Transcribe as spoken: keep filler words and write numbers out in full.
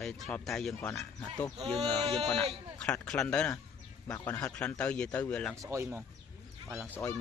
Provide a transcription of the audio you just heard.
ហើយធ្លាប់តែយើងគាត់មកទោះយើងយើងគាត់ខ្លាត់ក្លិនទៅណាបាទគាត់ហិតក្លិនទៅនិយាយទៅវាឡើងស្អុយហ្មងបាទឡើងស្អុយ។